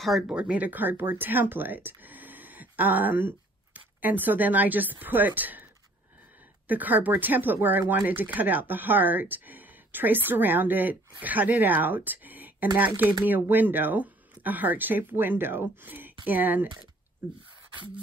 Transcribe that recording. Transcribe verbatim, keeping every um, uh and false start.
Cardboard, made a cardboard template. Um, and so then I just put the cardboard template where I wanted to cut out the heart, traced around it, cut it out, and that gave me a window, a heart-shaped window in